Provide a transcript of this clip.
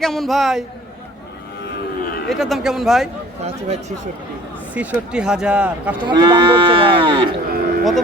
কেমন ভাই? এটার দাম কেমন ভাই? আছে ভাই 66। 66,000। কাস্টমার তো দাম বলছে ভাই, কত?